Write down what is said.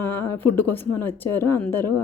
Food కోసం అని వచ్చారు అందరూ.